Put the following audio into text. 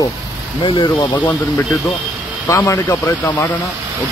ಮೇಲೆ ಇರುವ ಭಗವಂತನ ಬಿಟ್ಟಿದ್ದು. ಪ್ರಾಮಾಣಿಕ ಪ್ರಯತ್ನ ಮಾಡೋಣ.